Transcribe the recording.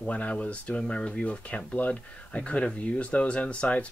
When I was doing my review of Camp Blood, I could have used those insights.